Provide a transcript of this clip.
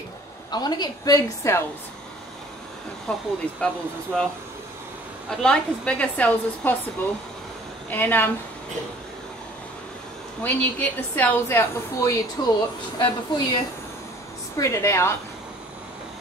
I want to get big cells. I'll pop all these bubbles as well. I'd like as big a cells as possible, and when you get the cells out before you torch, before you spread it out,